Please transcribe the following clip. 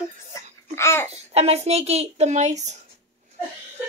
That my snake ate the mice.